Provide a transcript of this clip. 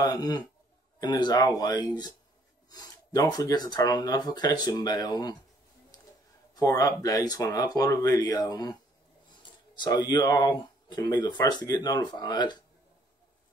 Button, and as always, don't forget to turn on the notification bell for updates when I upload a video, so you all can be the first to get notified.